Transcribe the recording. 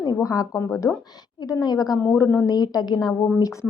ನೀವು ಹಾಕ್ಕೊಬೋದು. ಇದನ್ನು ಇವಾಗ ಮೂರನ್ನು ನೀಟಾಗಿ ನಾವು ಮಿಕ್ಸ್.